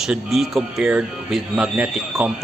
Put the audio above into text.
Should be compared with magnetic compass.